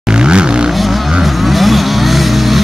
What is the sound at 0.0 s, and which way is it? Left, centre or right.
Vehicle, right.